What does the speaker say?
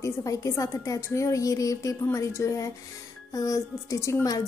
सफाई के साथ अटैच हुई है। और ये रेव टेप हमारी जो है स्टिचिंग।